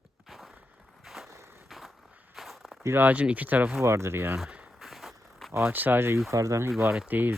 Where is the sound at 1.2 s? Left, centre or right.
Right.